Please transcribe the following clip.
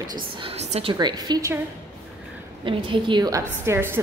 Which is such a great feature. Let me take you upstairs to